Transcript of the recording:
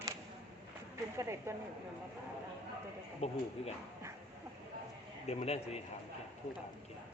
จุ๋มก็ได้ตัวนี้แม่นบ่คะอาจารย์ ตัวเดียวกัน บ่ฮู้คือกัน เดี๋ยวมื้อแลงสิได้ถามแก โทรถามแก